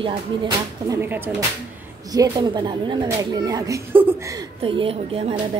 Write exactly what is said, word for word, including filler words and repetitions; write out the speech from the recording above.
याद भी नहीं रहा, तो मैंने कहा चलो ये तो मैं बना लूँ ना, मैं बैग लेने आ गई हूँ। तो ये हो गया हमारा बैग।